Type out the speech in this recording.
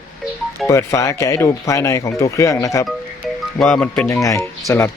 เปิดฝาแกะให้ดูภายในของตัวเครื่องนะครับ ว่ามันเป็นยังไงสำหรับ